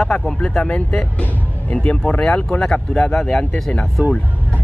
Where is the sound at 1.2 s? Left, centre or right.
Left; by 3.4 s centre.